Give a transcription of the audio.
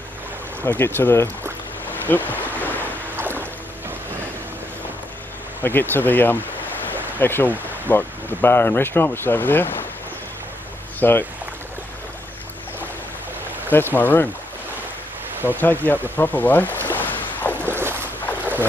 I get to the actual, like, the bar and restaurant, which is over there. So that's my room. So I'll take you up the proper way. So.